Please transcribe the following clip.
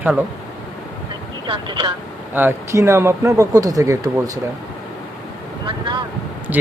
Hello. হ্যাঁ, কি জানতে চান? কি নাম আপনার বা কোথা থেকে একটু বলছিলেন? আমার নাম? জি।